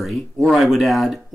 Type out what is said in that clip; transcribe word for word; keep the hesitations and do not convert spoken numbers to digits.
Or I would add